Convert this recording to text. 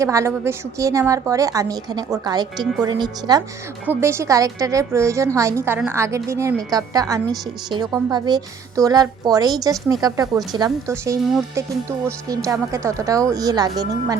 ভালোভাবে শুকিয়ে নেওয়ার পরে আমি এখানে ওর কারেক্টিং করে নিচ্ছিলাম। খুব বেশি কারেক্টারের প্রয়োজন হয়নি, কারণ আগের দিনের মেকআপটা আমি সেরকমভাবে তোলার পরেই জাস্ট মেকআপটা করছিলাম। তো সেই মুহূর্তে কিন্তু ওর স্কিনটা আমাকে ততটাও ইয়ে লাগেনি, মানে।